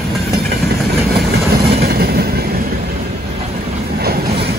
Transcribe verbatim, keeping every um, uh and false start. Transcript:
(no speech)